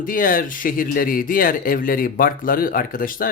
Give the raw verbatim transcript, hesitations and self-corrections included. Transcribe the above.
Diğer şehirleri, diğer evleri, barkları arkadaşlar.